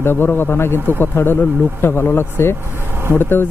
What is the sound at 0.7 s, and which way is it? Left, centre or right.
Speech, right.